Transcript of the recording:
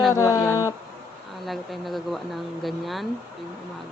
Nagawa yan. Lagi tayong nagagawa ng ganyan tuwing umaga.